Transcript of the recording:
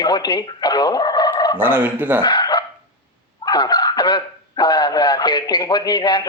Tirupati, hello. నాన్న వింటున్నా. Hello, Tirupati దాంట్లో.